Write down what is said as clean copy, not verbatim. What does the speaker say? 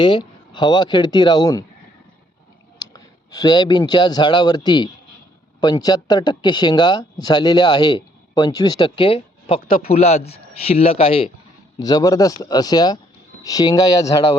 हवा खेळती राहून सोयाबीनच्या झाडावरती 75% शेंगा झालेल्या आहे. 25% फक्त फुलाच शिल्लक आहे. जबरदस्त अशा शेंगा या झाडावर.